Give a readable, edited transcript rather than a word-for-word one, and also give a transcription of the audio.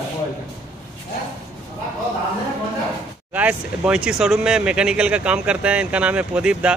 Guys बोइची showroom में mechanical का काम करते हैं, इनका नाम है प्रदीप दा।